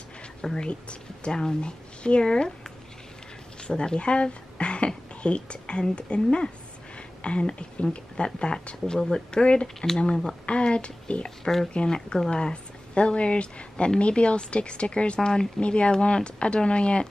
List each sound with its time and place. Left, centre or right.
0.4 s speech: centre
3.6 s speech: left
11.2 s speech: centre
11.7 s speech: left